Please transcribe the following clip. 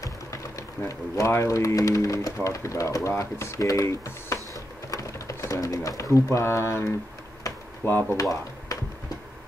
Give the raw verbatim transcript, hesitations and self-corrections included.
Met with Wiley, talked about rocket skates, sending a coupon, blah, blah, blah.